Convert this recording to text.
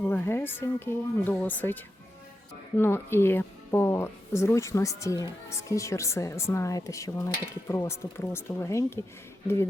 Легесенькі, досить. Ну і по зручності скічерси, знаєте, що вони такі просто-просто легенькі. Дві.